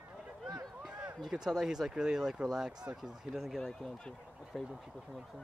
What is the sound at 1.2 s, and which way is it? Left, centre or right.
Speech, centre.